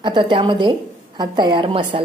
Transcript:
आता त्यामध्ये हा तयार मसाला.